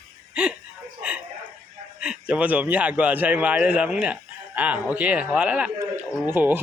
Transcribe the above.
จะผสมยากกว่าใช้ไม้ด้วยซ้ำเนี่ย โอเคพอแล้วล่ะ โอ้โห